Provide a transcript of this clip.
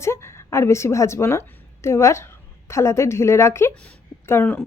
আর বেশি ভাজবো না। তো এবার থালাতে ঢেলে রাখি, কারণ।